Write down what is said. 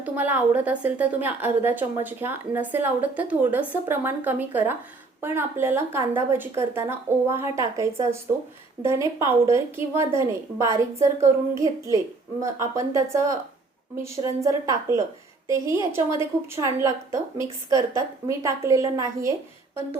तुम्हाला आवडत असेल तर तुम्ही अर्धा चम्मच घ्या, नसेल आवडत तर थोडंसं प्रमाण कमी करा. पण आपल्याला कांदा भजी करताना ओवा हा टाकायचा असतो. धने पावडर किंवा धने बारीक जर करून घेतले, मग आपण त्याचं मिश्रण जर टाकलं तेही याच्यामध्ये खूप छान लागतं. मिक्स करतात, मी टाकलेलं नाही आहे पण.